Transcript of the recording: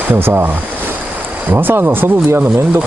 でもさ、わざわざ外でやるのめんどく。